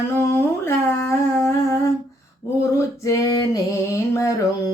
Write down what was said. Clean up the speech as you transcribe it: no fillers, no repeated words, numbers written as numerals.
நூலா உருச்சே நீன்மருங்.